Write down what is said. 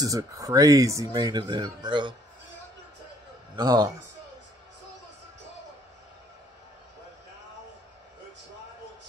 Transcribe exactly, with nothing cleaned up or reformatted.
This is a crazy main event, bro. Nah.